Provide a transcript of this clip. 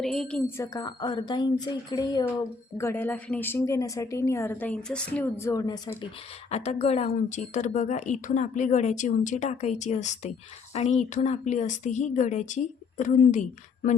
1 inch का अर्धा inch इकडे गळ्याला फिनिशिंग देण्यासाठी आणि अर्धा इंच स्लीव जोडण्यासाठी. आता गळा उंची, तर बघा इथून आपली गळ्याची उंची टाकायची असते आणि इथून आपली असते ही गळ्याची रुंदी. म्हणजे.